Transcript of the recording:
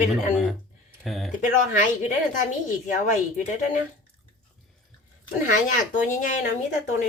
มันออกมาแค่ ที่ไปรอหาอีกอยู่ได้อนะถ้ามีอีกสิเอาไว้อีกอยู่ได้อเนี่ย มันหายากตัวใหญ่ๆนะมีแต่ตัว